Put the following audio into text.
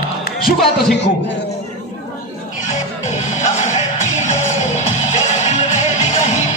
ସୁଗତ ସିଂଙ୍କୁ।